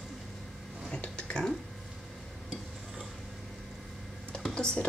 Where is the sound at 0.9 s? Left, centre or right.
Centre.